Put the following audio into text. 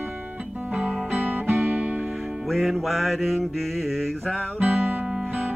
When Whiting digs out.